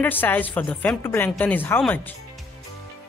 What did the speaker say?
Standard size for the femtoplankton is how much?